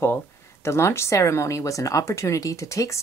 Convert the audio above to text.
The launch ceremony was an opportunity to take